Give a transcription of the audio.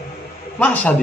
Masa di